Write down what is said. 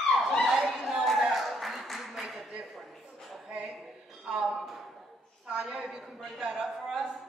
To let you know that you do make a difference, okay? Tanya, if you can bring that up for us.